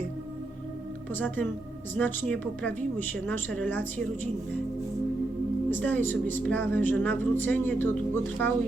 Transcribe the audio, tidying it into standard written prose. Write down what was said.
Poza tym znacznie poprawiły się nasze relacje rodzinne. Zdaję sobie sprawę, że nawrócenie to długotrwały.